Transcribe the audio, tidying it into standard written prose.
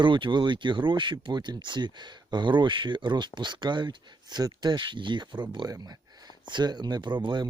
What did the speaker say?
Беруть великі гроші, потім ці гроші розпускають. Це теж їх проблеми. Це не проблема.